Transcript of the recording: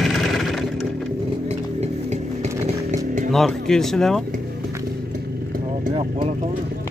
Narxi kelishiladimi? Yo'q, bola.